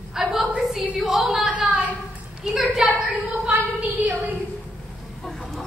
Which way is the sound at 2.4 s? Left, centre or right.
Centre.